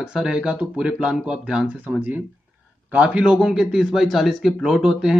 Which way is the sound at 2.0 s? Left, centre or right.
Right.